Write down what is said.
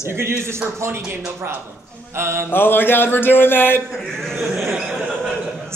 You could use this for a pony game, no problem. Oh my God, we're doing that!